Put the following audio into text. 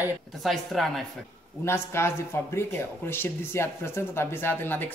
Это со страной. У нас в каждой фабрике около 60% обязательно надо.